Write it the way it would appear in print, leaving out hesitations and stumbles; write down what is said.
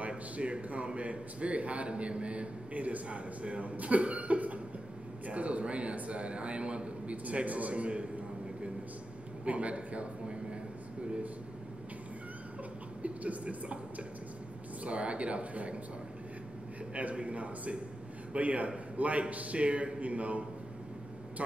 Like, share, comment. It's very hot in here, man. It is hot as hell. It's because it was raining outside. I didn't want it to be too much Texas humidity. Oh my goodness. I'm going back to California, man. Screw this. It's just this out of Texas. I'm sorry, I get off track. I'm sorry. As we can all see. But yeah, like, share, you know.